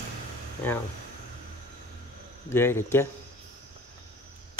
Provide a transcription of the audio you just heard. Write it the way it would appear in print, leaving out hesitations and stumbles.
Thấy không? Ghê được chứ.